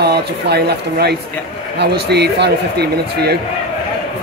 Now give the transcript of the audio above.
Cards were flying left and right. Yeah. How was the final 15 minutes for you?